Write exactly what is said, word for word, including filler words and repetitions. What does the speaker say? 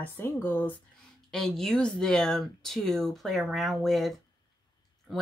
Singles and use them to play around with.